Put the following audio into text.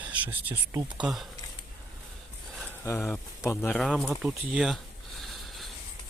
Шестиступка. Панорама тут є.